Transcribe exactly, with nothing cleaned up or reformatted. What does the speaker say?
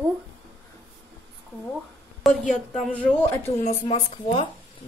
Москву. Вот я там живу, это у нас Москва.